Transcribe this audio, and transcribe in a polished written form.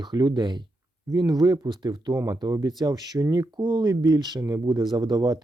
Людей. Він випустив Тома та обіцяв, що ніколи більше не буде завдавати.